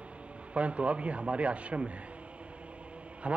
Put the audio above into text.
परंतु अब ये हमारे आश्रम में है।